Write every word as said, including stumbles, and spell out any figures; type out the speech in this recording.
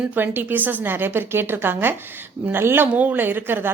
Twenty pieces நிறைய பேர் கேட்டிருக்காங்க. நல்ல மூவில் இருக்கிறதால.